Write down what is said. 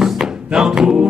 Tantôt.